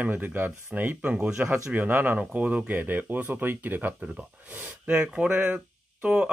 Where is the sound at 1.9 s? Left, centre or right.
Right.